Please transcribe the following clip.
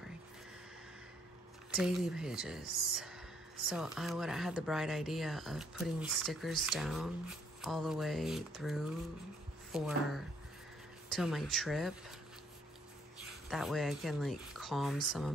Daily pages. So I had the bright idea of putting stickers down all the way through for till my trip. That way I can like calm some of